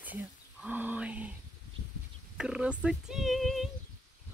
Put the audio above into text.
Ой, красотень!